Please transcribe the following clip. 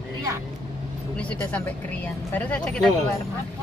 Ini sudah sampai Krian. Baru saja kita keluar.